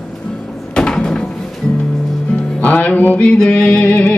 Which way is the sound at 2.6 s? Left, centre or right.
Left.